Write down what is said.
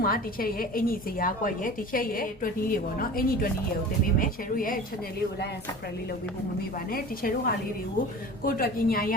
မှာတီချယ်ရဲ့အင်ကြီးဇယားကွက်ရဲ့တီချယ်ရဲ့တွက်နည်းတွေပေါ့နော်အင်ကြီးတွက်နည်းတွေကိုသင်ပေးမယ်။ချယ်တို့ရဲ့ channel လေးကို like and subscribe လေးလုပ်ပေးဖို့မမေ့ပါနဲ့။တီချယ်တို့ဟာလေးတွေကိုကိုယ့်အတွက်ပညာရ